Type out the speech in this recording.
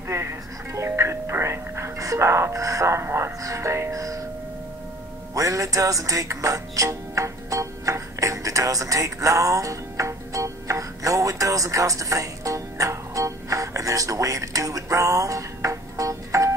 This, you could bring a smile to someone's face. Well, it doesn't take much, and it doesn't take long. No, it doesn't cost a thing, no. And there's no way to do it wrong.